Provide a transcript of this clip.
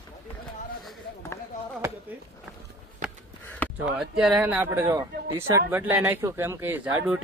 જો અત્યારે હે ને આપણે જો ટી શર્ટ બદલાઈ નાખ્યું, કેમ કે જાડુ.